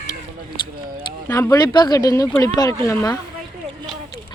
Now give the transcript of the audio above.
நான் புளிப்பாக கேட்டிருந்து புளிப்பாக இருக்குல்லம்மா.